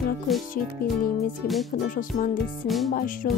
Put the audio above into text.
Burak Özçivit bildiğimiz gibi Kuruluş Osman dizisinin başrol